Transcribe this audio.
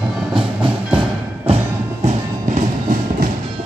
(no speech)